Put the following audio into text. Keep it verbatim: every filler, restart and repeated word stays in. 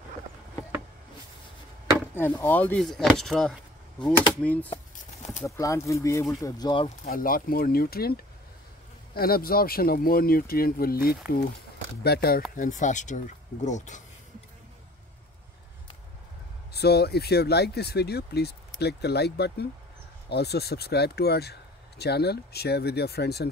And all these extra roots means the plant will be able to absorb a lot more nutrient, and absorption of more nutrient will lead to better and faster growth. So if you have liked this video, please click the like button. Also subscribe to our channel, share with your friends and